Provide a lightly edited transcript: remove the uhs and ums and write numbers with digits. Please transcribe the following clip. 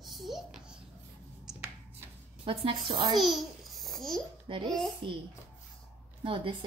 What's next to R? C. C. That is C. No, this